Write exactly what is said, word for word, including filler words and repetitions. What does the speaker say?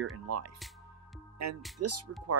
In life. And this requires